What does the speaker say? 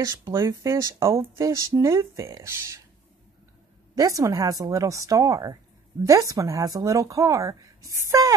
Blue fish, old fish, new fish. This one has a little star. This one has a little car.